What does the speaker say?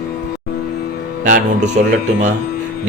நான் ஒன்று சொல்லட்டுமா?